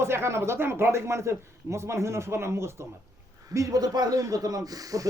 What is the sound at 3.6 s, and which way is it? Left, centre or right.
Speech, right.